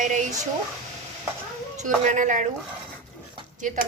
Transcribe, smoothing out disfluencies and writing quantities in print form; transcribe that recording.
રહી છું ચૂરમાના લાડુ, જે તમે.